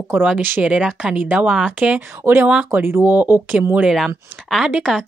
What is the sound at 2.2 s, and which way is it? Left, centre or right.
Speech, right.